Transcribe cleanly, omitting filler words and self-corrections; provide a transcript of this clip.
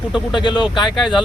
कुठं कुठं गेलो, काय काय झालं.